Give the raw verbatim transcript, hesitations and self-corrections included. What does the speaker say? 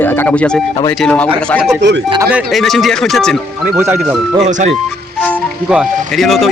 কাকা বসে আছে, তারপর এটি হলো মামু কাকা চা খাচ্ছে। আপনি এই মেশিনটি এখন যাচ্ছেন? আমি বই চাইতে যাবো। ও সরি, কি কয়? এটি হলো তো।